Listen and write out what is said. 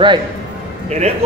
Right. And it